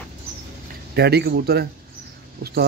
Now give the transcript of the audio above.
Teddy کبوتر ہے استاد۔